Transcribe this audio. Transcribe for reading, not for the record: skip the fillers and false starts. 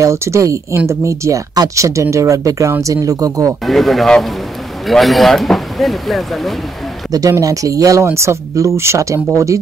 Today in the media at Kyadondo Rugby Grounds in Lugogo. We're going to have 1-1. The dominantly yellow and soft blue shirt embodied